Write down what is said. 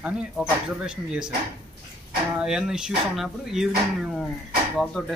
అని ఒక అబ్జర్వేషన్ చేశారు. ఏమైనా ఇష్యూస్ ఉన్నప్పుడు ఈవినింగ్ మేము వాళ్ళతో.